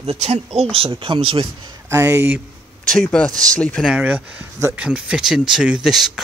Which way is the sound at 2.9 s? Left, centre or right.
Centre.